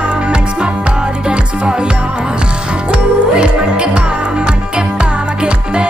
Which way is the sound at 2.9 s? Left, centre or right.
Right.